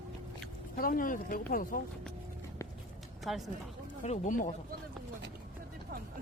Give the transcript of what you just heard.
사당역에서 배고파서 서웠어. 잘했습니다. 그리고 못 먹어서.